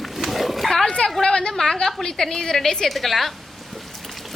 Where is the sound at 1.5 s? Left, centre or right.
Centre.